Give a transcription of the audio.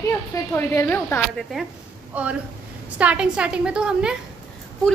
फिर थोड़ी देर में उतार देते हैं। और स्टार्टिंग में तो हमने पूरी।